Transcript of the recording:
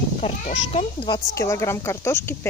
Картошка. 20 килограмм картошки.